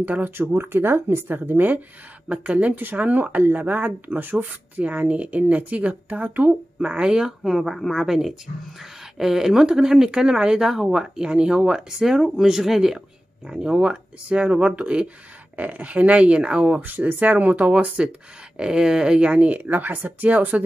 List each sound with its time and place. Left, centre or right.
0.0 s speech: right
0.5 s speech: right